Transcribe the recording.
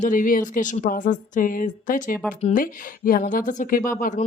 Reverification process చేస్తే చేపడుతుంది. ఈ అన్నదాత సుఖీభవ పథకం.